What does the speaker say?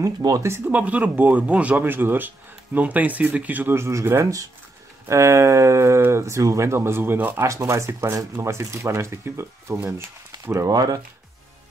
Muito bom. Tem sido uma abertura boa, bons jovens jogadores. Não têm sido aqui jogadores dos grandes. Sim, o Wendel, mas o Wendel acho que não vai ser titular nesta equipa, pelo menos por agora.